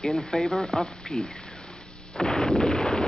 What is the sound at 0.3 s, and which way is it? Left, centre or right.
Speech, centre.